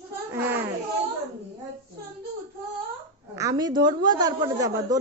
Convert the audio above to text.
হ্যাঁ, আমি ধরবো, তারপরে যাবা।